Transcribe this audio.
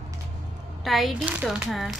Tidy তো, হ্যাঁ।